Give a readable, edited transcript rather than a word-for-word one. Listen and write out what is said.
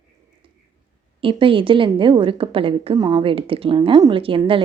இப்போ இதுலேருந்து ஒரு கப் அளவுக்கு மாவு எடுத்துக்கலாங்க. உங்களுக்கு எந்த